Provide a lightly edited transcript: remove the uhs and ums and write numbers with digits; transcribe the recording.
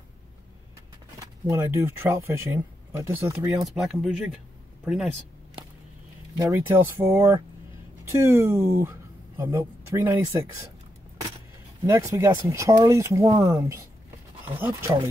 when I do trout fishing. But this is a 3-ounce black and blue jig. Pretty nice. That retails for $3.96. Next, we got some Charlie's Worms. I love Charlie's.